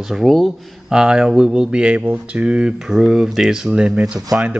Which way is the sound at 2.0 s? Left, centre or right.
Right.